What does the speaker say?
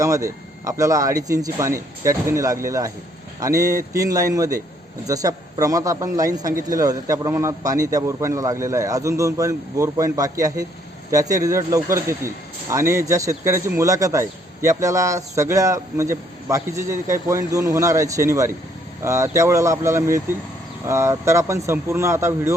भागामध्ये आपल्याला 2.5 इंची पाणी त्या ठिकाणी लागलेलं आहे आणि तीन लाईनमध्ये जशा प्रमाणात आपण लाईन सांगितलेल्या होत्या त्या प्रमाणात पाणी त्या बोर पॉईंटला लागलेलं आहे. अजून दोन बोर पॉईंट बाकी आहेत, त्याचे रिझल्ट लवकरच येतील. आणि ज्या शेतकऱ्याची मुलाखत आहे ती आपल्याला सगळ्या म्हणजे बाकीचे जे काही पॉईंट दोन होणार आहेत शनिवारी, त्यावेळेला आपल्याला मिळतील. तर आपण संपूर्ण आता व्हिडिओ.